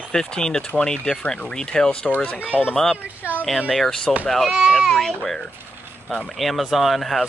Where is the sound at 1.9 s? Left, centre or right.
Left.